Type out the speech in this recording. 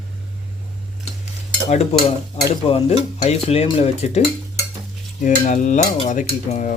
அடுப்பை வந்து ஹை ஃப்ளேமில் வச்சுட்டு இது நல்லா வதக்கி.